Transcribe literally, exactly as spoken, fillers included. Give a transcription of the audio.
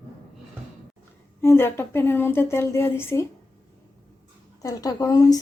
এই একটা প্যানের মধ্যে তেল দিয়ে দিছি, তেলটা গরম হয়েছে।